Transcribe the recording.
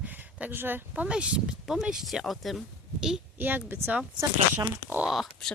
Także pomyślcie o tym i jakby co, zapraszam. O,